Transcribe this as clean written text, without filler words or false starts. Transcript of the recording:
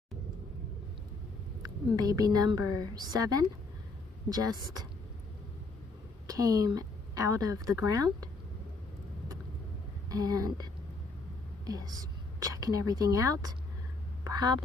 Baby number 7 just came out of the ground and is checking everything out.